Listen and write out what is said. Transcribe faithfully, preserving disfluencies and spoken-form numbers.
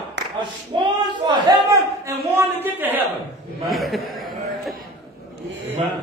A one for heaven and one to get to heaven. Amen. Amen.